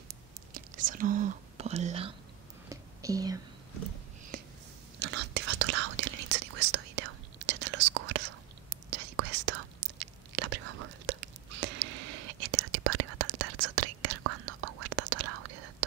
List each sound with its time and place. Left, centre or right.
0.1 s whispering: right
4.9 s whispering: right